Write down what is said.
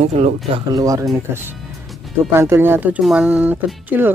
Ini kalau udah keluar ini guys, itu pentilnya itu cuman kecil.